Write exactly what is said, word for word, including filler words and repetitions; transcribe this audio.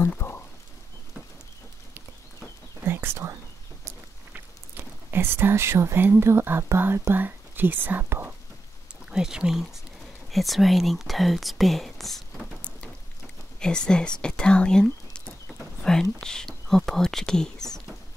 Next one. Está chovendo a barba de sapo, which means it's raining toads' beards. Is this Italian, French, or Portuguese?